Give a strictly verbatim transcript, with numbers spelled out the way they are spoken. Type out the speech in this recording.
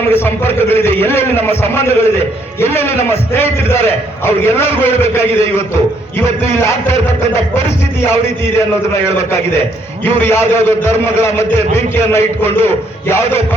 ನಮಗೆ ಸಂಪರ್ಕಗಳಿದೆ, ಎಲ್ಲೆಲ್ಲಿ ನಮ್ಮ ಸಂಬಂಧಗಳಿದೆ, ಎಲ್ಲೆಲ್ಲಿ ನಮ್ಮ ಸ್ನೇಹಿತರಿದ್ದಾರೆ, ಅವ್ರಿಗೆಲ್ಲರಿಗೂ ಹೇಳ್ಬೇಕಾಗಿದೆ. ಇವತ್ತು ಇವತ್ತು ಇಲ್ಲಿ ಆಗ್ತಾ ಇರ್ತಕ್ಕಂಥ ಪರಿಸ್ಥಿತಿ ಯಾವ ರೀತಿ ಇದೆ ಅನ್ನೋದನ್ನ ಹೇಳ್ಬೇಕಾಗಿದೆ. ಇವರು ಯಾವ್ದಾವ್ದೋ ಧರ್ಮಗಳ ಮಧ್ಯೆ ಬೆಂಕಿಯನ್ನ ಇಟ್ಕೊಂಡು ಯಾವುದೋ.